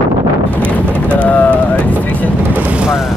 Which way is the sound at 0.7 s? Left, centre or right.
Left.